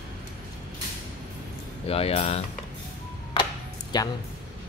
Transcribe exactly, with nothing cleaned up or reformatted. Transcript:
Rồi à, chanh.